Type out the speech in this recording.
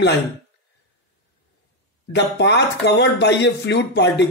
Line. The path covered by a fluid particle.